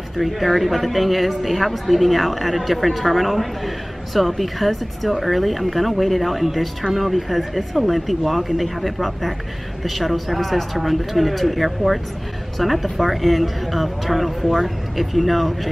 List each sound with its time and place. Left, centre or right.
0.2 s a woman's voice: centre